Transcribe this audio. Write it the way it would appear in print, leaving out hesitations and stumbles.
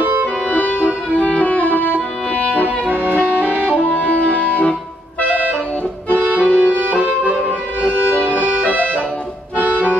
(no speech)